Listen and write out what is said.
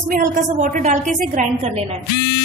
इसमें हल्का सा वाटर डाल के इसे ग्राइंड कर लेना है।